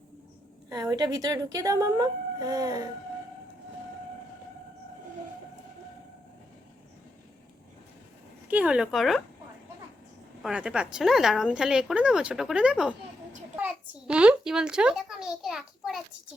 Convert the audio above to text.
হ্যাঁ, ওইটা ভিতরে ঢুকিয়ে দাও মাম্মা। হ্যাঁ, কি হলো? করো, পড়াতে পারছো না? দাঁড়াও, আমি তাহলে এ করে দেবো, ছোট করে দেবো। কি বলছো? দেখো, আমি একে রাখি পড়াচ্ছি।